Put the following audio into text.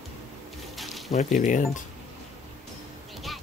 Might be the end.